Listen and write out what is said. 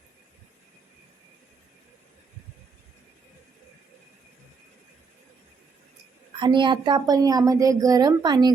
आणि आता आपण यामध्ये गरम पाणी.